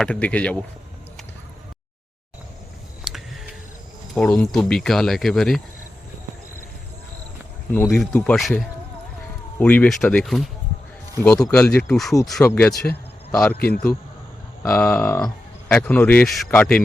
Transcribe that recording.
ঘাটের দিকে যাব। পড়ন্ত বিকাল, একেবারে নদীর দুপাশে পরিবেশটা দেখুন। গতকাল যে টুসু উৎসব গেছে তার কিন্তু এখনো রেশ কাটেনি।